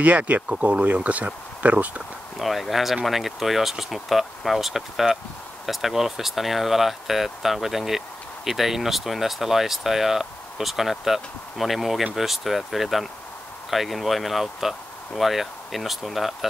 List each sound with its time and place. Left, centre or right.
0.0 s speech: right
2.3 s speech: centre